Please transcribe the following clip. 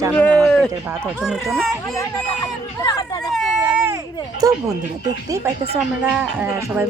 জানো আমার পেটের ভাত হজম হতো না। তো বন্ধুরা, দেখতেই পাইতেছো আমরা সবাই।